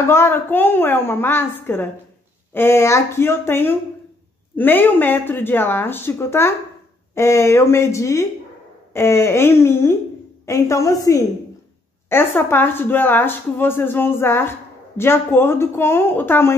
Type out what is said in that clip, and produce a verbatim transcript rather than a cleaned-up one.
Agora, como é uma máscara, é, aqui eu tenho meio metro de elástico, tá? É, eu medi é, em mim, então assim, essa parte do elástico vocês vão usar de acordo com o tamanho.